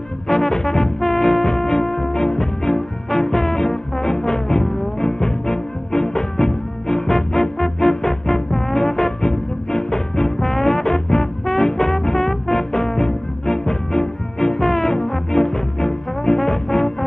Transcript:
(no speech)